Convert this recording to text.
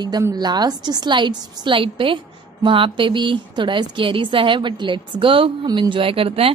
एकदम last slide पे, वहाँ पे भी थोड़ा स्केरी सा है, but let's go, हम एंजॉय करते हैं।